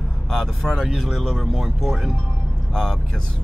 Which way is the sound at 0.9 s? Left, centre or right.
Centre.